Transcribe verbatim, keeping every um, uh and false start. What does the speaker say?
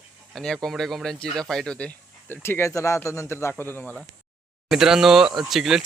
आणि या कोंबड्या कोंबड्यांची इथं फाईट होते. तर ठीक आहे, चला आता नंतर दाखवतो तुम्हाला. मित्रांनो, चिकलेट.